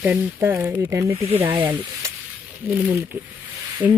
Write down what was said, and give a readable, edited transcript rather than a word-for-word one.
వీటన్నిటికీ రాయాలి మినుములకి.